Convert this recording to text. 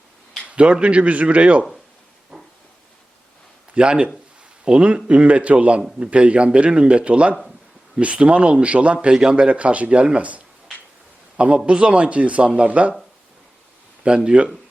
Dördüncü bir zümre yok. Yani onun ümmeti olan, bir peygamberin ümmeti olan, Müslüman olmuş olan peygambere karşı gelmez. Ama bu zamanki insanlarda ben diyor.